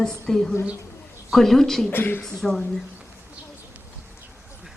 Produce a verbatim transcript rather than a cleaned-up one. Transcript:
Застигли колючий дріт зони.